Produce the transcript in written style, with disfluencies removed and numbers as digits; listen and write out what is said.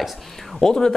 Outro detalhe.